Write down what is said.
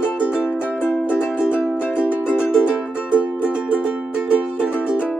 (no speech)